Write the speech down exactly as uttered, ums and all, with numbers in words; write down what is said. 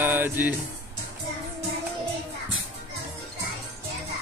Dança.